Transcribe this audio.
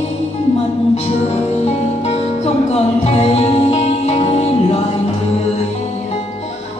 Mặt trời, không còn thấy loài người.